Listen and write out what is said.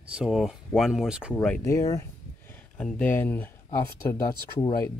So one more screw right there, and then after that screw right